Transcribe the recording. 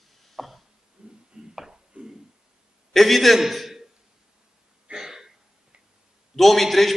Evident, 2013.